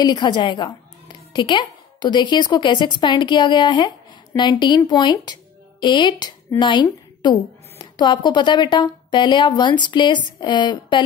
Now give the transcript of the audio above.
लिखा जाएगा। ठीक है, तो देखिए इसको कैसे एक्सपेंड किया गया है, 19.892। तो आपको पता है बेटा, पहले आप वंस प्लेस, पहले।